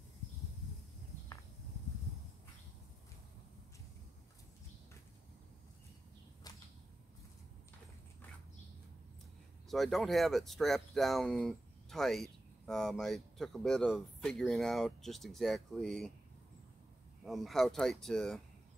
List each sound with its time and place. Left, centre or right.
6.5 s whip: centre
9.7 s speech: centre
17.2 s speech: centre